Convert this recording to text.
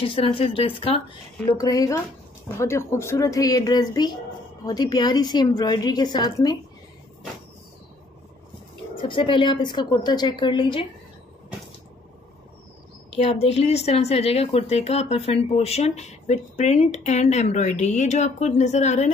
इस तरह से इस ड्रेस का लुक रहेगा। बहुत ही खूबसूरत है ये ड्रेस भी, बहुत ही प्यारी सी एम्ब्रॉयडरी के साथ में। सबसे पहले आप इसका कुर्ता चेक कर लीजिए। ये आप देख लीजिए, इस तरह से आ जाएगा कुर्ते का upper front portion with print and embroidery। ये जो आपको नज़र आ रहा है ना।